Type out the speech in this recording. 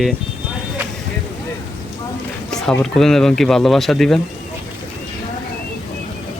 Support করবেন এবং কি ভালোবাসা দিবেন।